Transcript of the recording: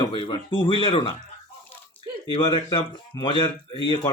হবে এবার, টু হুইলারও না, এবার একটা মজার ইয়ে করা।